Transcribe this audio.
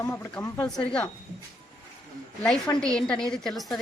అప్పుడు కంపల్సరిగా లైఫ్ అంటే ఏంటనేది తెలుస్తుంది.